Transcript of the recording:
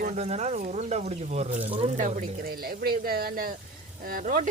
கொண்டு வந்தனா உருண்டை பிடிச்சி போடுறது. உருண்டை பிடிக்கிற இல்லை, இப்படி அந்த ரோட்டு.